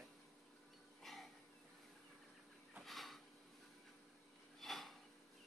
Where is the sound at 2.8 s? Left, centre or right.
Centre.